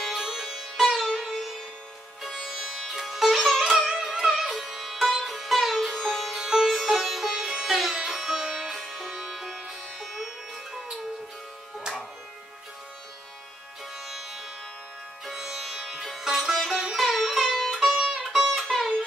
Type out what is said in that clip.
Wow.